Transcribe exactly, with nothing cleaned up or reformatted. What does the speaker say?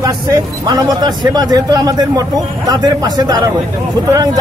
আসছে, মানবতার সেবা যেহেতু আমাদের মোটো, তাদের পাশে দাঁড়ানো। সুতরাং।